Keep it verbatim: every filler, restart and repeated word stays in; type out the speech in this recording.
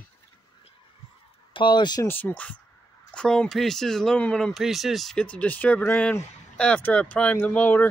Polishing some chrome pieces, aluminum pieces, get the distributor in after I prime the motor.